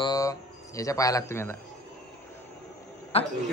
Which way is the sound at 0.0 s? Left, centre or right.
Centre.